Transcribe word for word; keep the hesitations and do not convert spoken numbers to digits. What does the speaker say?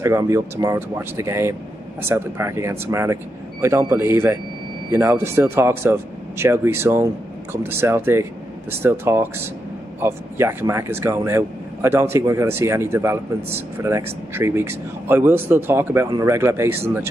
Are going to be up tomorrow to watch the game at Celtic Park against Kilmarnock. I don't believe it. You know, there's still talks of Cho Gue-sung come to Celtic. There's still talks of Giakoumakis going out. I don't think we're going to see any developments for the next three weeks. I will still talk about it on a regular basis on the